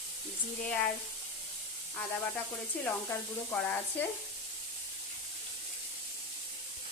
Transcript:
জিরে আর আদা বাটা করেছি, লঙ্কার গুঁড়ো করা আছে।